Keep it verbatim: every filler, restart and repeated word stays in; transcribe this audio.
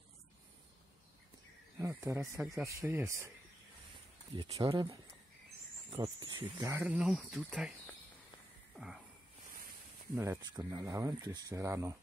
No teraz tak zawsze jest. Wieczorem kotki się garną tutaj. A mleczko nalałem, tu jeszcze rano.